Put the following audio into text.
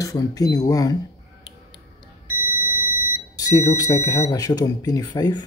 From pin 1, see, it looks like I have a short on pin 5.